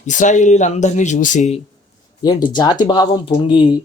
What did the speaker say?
ఇశ్రాయేలీలందరినీ చూసి ఏంటి జాతి భావం పొంగి.